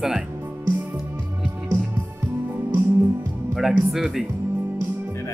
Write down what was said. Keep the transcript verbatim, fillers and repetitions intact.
নাই ওটা কিছু দি।